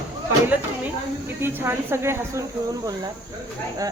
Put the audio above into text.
पाहिलं तुम्ही किती छान सगळे हसून खेळून बोलणार.